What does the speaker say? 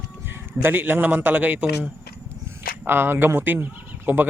Dali lang naman talaga itong gamutin. Kumbaga.